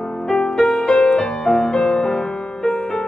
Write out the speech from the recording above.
(no speech)